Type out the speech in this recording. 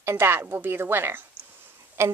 And that will be the winner. And